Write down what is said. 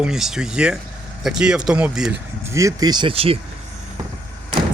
Повністю є такий автомобіль. 2000.